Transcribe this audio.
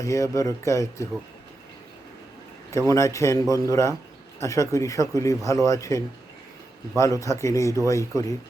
বারাকাতুহু। কেমন আছেন বন্ধুরা? আশা করি সকলেই ভালো আছেন, ভালো থাকেন এই দোয়াই করি।